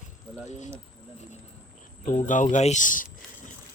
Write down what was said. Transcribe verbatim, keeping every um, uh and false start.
Malayo na. Wala, di na. Lugaw, guys.